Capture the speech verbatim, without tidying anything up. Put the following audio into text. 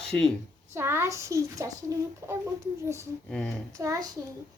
চাষি। চাষি, চাষির মুখে মধুর হাসি। হুম। চাষি।